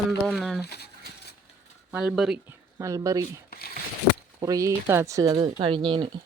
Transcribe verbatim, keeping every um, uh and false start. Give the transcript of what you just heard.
എന്തോന്നാണ്, mulberry. Mulberry കുറേ കാച്ച് അത് കഴിഞ്ഞേന്.